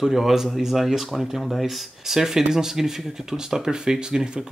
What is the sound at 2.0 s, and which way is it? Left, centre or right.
Speech, centre.